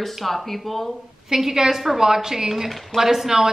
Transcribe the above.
Stop people. Thank you guys for watching. Let us know